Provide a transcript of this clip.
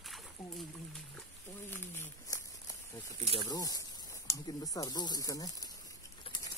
Strike ketiga bro. Mungkin besar bro ikannya.